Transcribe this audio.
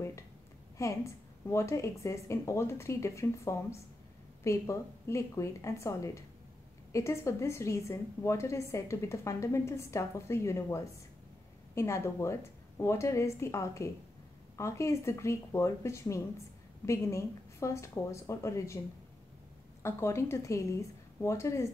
Hence, water exists in all the three different forms: vapor, liquid and solid. It is for this reason water is said to be the fundamental stuff of the universe. In other words, water is the Arche. Arche is the Greek word which means beginning, first cause or origin. According to Thales, water is